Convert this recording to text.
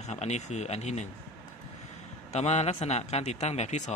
ครับ อันนี้คืออันที่ 1 ต่อมาลักษณะการติดตั้งแบบที่